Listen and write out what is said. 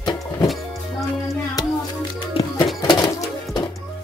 นอนยาวๆ นอนสั้นๆ